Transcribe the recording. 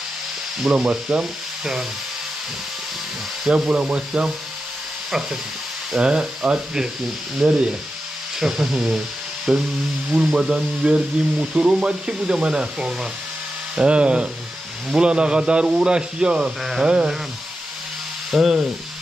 Bulamazsam? Yani. Ya bulamazsam? Atacağım. He, at gitsin. Nereye? Çöpe. Ben bulmadan verdiğim motor olmadı ki bu da bana. Olmaz. He, bulana kadar uğraşacağım. He. Yani. He.